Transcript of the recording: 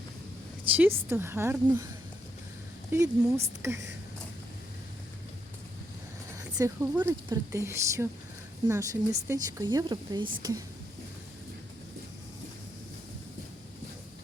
Чисто, гарно, відмостках. Це говорить про те, що наше містечко європейське.